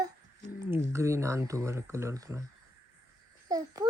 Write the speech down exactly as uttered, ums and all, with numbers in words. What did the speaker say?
Green आणतो बरं colour तुला.